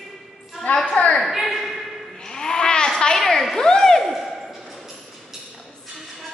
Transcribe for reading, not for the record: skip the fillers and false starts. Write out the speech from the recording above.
Now turn. Yeah, tighter. Good.